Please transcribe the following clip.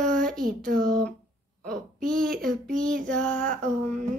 Eat pizza.